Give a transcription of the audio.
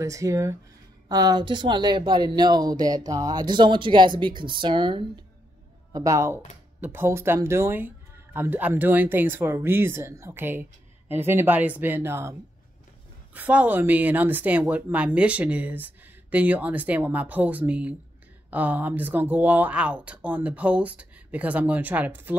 Is here. Just want to let everybody know that I just don't want you guys to be concerned about the post I'm doing. I'm doing things for a reason, okay? And if anybody's been following me and understand what my mission is, then you'll understand what my posts mean. I'm just going to go all out on the post because I'm going to try to